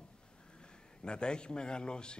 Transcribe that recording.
Να τα έχει μεγαλώσει.